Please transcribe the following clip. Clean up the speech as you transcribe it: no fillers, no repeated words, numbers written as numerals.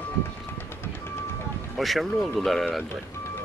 Başarılı oldular herhalde.